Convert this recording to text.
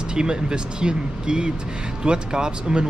Thema Investieren geht. Dort gab es immer nur